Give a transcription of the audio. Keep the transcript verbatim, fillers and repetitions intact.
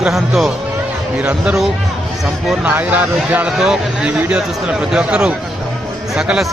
అనుగ్రహంతో మీరందరూ సంపూర్ణ ఆయురారోగ్యాలతో ఈ వీడియో చూస్తున్న ప్రతి ఒక్కరూ సకల.